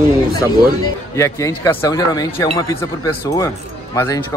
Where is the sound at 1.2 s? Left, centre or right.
Centre.